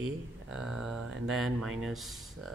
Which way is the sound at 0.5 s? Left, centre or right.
Centre.